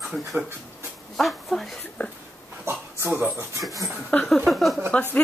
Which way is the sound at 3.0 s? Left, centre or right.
Right.